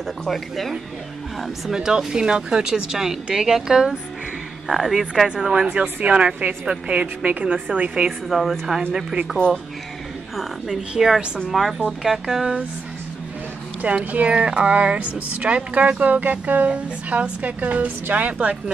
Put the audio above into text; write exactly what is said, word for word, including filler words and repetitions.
The cork there. Um, some adult female Couch's giant day geckos. Uh, these guys are the ones you'll see on our Facebook page making the silly faces all the time. They're pretty cool. Um, and here are some marbled geckos. Down here are some striped gargoyle geckos, house geckos, giant black